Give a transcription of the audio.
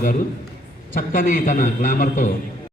గారు చక్కని తన గ్లామర్తో.